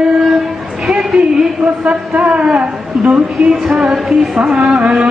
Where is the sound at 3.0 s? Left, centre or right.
Centre.